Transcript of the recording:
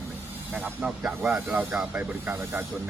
นะครับ นอกจากว่าเราจะไปบริการประชาชน